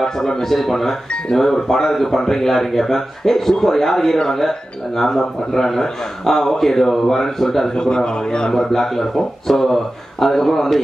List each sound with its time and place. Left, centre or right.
0.0 s speech: centre
7.7 s a man's voice: left
8.5 s speech: centre